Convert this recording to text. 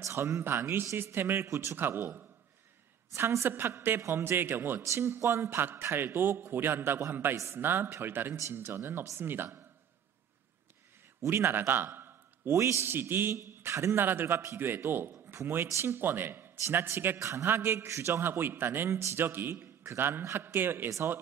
전방위 시스템을 구축하고 상습학대 범죄의 경우 친권 박탈도 고려한다고 한 바 있으나 별다른 진전은 없습니다. 우리나라가 OECD 다른 나라들과 비교해도 부모의 친권을 지나치게 강하게 규정하고 있다는 지적이 그간 학계에서